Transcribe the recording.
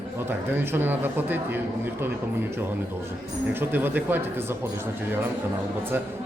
Отак, де нічого не треба платити і ніхто нікому нічого не должен. Якщо ти в адекваті, ти заходиш на телеграм-канал, бо це.